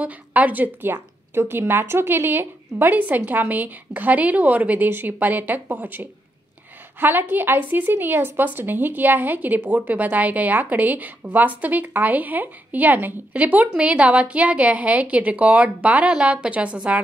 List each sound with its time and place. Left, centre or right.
0.0 s a woman's voice: centre